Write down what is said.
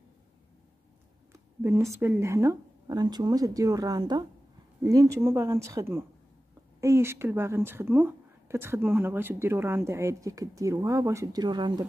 بالنسبة لهنا راه نتوما تديروا الراندا اللي نتوما باغين تخدموا، اي شكل باغين تخدموه كتخدموه هنا. بغيتو ديروا راندا عادية كديروها، بغيتو ديروا راندا.